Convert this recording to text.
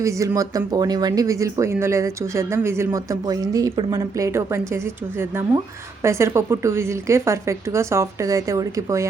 Whistle మొత్తం పోనివ్వండి. Whistle పోయిందో లేదో చూసేద్దాం. విజిల్ మొత్తం పోయింది. ఇప్పుడు మనం ప్లేట్ ఓపెన్ చేసి చూసేద్దాము. పెసరపప్పు 2 విజిల్కే పర్ఫెక్ట్గా సాఫ్ట్గా అయితే ఉడికిపోయాయి.